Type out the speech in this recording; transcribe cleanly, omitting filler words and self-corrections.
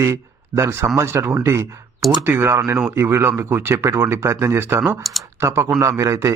దానికి సంబంధించినటువంటి పూర్తి వివరాలు నేను ఈ వీడియోలో మీకు చెప్పేటువంటి ప్రయత్నం చేస్తాను. తప్పకుండా మీరైతే.